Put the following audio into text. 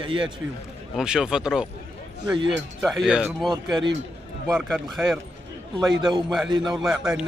عيات فيهم. ومشاو فطروا. اييه، تحية للجمهور الكريم، بارك الخير، الله يداوم علينا والله يعطينا.